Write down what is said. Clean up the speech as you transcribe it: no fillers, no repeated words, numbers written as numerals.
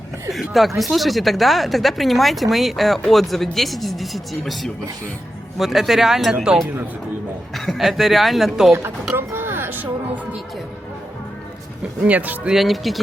Так, ну слушайте, тогда принимайте мои отзывы. 10 из 10. Спасибо большое. Вот это реально топ. 11 уебал. Это реально топ. А ты пробовала шаурму в Кике? Нет, я ни в Кике.